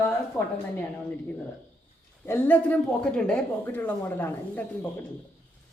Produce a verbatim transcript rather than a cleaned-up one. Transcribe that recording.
Cotton തന്നെയാണ് വന്നിരിക്കുന്നത്. എല്ലാത്തിനും പോക്കറ്റ് ഉണ്ട്. പോക്കറ്റുള്ള മോഡലാണ്. എല്ലാത്തിനും പോക്കറ്റുണ്ട്.